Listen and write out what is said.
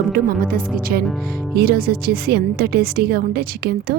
To Mamata's kitchen. ఈరోజు వచ్చేసి ఎంత టేస్టీగా ఉండే చికెన్తో